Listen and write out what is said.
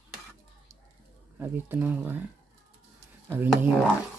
अभी इतना हुआ है, अभी नहीं हुआ।